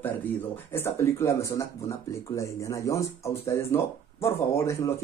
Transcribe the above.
Perdido. Esta película me suena como una película de Indiana Jones, ¿a ustedes no? Por favor, déjenlo aquí.